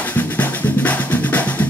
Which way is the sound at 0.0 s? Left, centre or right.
Left.